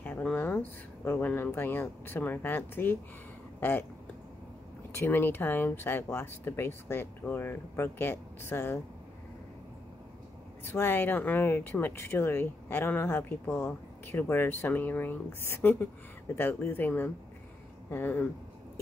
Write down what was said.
Having those, or when I'm going out somewhere fancy, but too many times I've lost the bracelet or broke it, so that's why I don't wear too much jewelry. I don't know how people could wear so many rings without losing them.